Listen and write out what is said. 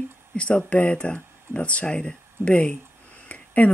is dat beta, dat zijde B. En